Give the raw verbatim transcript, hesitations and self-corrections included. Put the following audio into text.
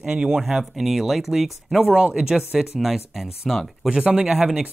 and you won't have any light leaks, and overall it just sits nice and snug, which is something I haven't experienced.